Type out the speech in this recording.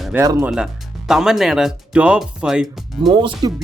വേറൊന്നുമല്ല, തമന്നയുടെ top 5 most.